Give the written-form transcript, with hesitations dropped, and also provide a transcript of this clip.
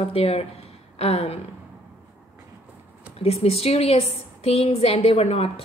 of their these mysterious things, and they were not.